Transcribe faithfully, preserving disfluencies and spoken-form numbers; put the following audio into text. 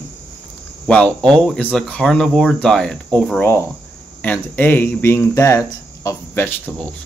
While O is a carnivore diet overall, and A being that of vegetables.